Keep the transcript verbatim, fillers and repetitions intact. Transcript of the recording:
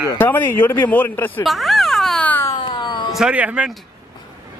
Shamani, you have to be more interested. Wow! Sorry, I meant.